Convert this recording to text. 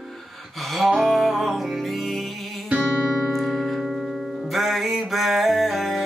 Hold me, baby.